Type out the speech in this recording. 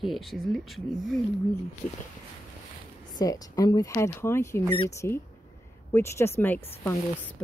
Here, she's literally really, really thick set. And we've had high humidity, which just makes fungal